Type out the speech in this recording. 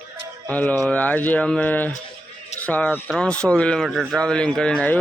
હાલો, હવે આજે અમે 350 કિલોમીટર ટ્રાવેલિંગ કરીને આવ્યા.